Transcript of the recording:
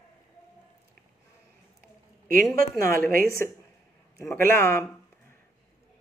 84 வயசு நமக்கெல்லாம்.